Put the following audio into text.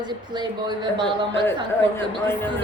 Playboy ve bağlanmaktan korkuyor. Bir ıssız.